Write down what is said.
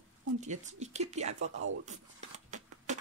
Und jetzt, ich kipp die einfach aus.